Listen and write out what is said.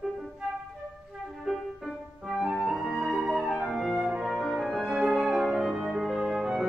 (no speech)